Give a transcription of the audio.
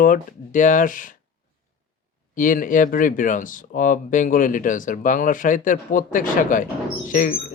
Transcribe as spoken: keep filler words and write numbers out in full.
Wrote dash in every branch of Bengali literature. Bangla সাহিত্যের প্রত্যেক শাখায় সে।